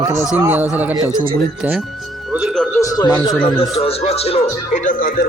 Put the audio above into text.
Sindi alada sela guritte. Manuje manuj.